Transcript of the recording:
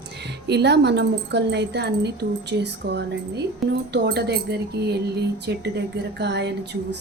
ఇలా మన ముక్కల్ని అయితే అన్నీ తూడ్చేసుకోవాలండి. నేను తోట దగ్గరికి వెళ్ళి చెట్టు దగ్గర కాయలు చూసి.